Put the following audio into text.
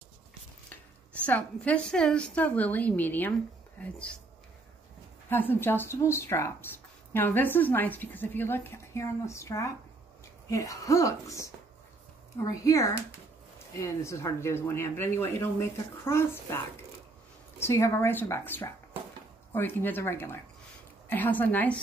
So this is the Lily Medium. It has adjustable straps. Now this is nice because if you look here on the strap, it hooks over here, and this is hard to do with one hand, but anyway, it'll make a cross back. So you have a racerback strap, or you can do the regular. It has a nice